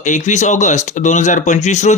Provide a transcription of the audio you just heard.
21 August 2025 रोजी.